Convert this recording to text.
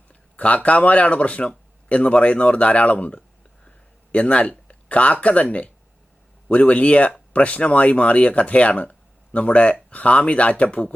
കാക്കാമാരാണ് പ്രശ്നം എന്ന് പറയുന്നവർ ധാരാളമുണ്ട്. എന്നാൽ കാക്ക തന്നെ ഒരു വലിയ പ്രശ്നമായി മാറിയ കഥയാണ് നമ്മുടെ ഹാമിദ് ആറ്റപ്പൂക്കോയ.